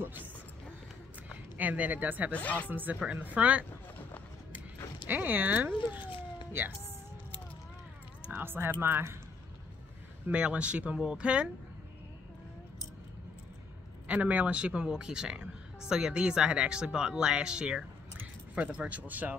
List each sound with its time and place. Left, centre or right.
0.0 s speech: right
1.6 s speech: right
2.3 s speech: centre
2.7 s speech: right
5.0 s speech: right
5.8 s speech: left
8.3 s speech: right
10.3 s speech: centre
14.0 s speech: centre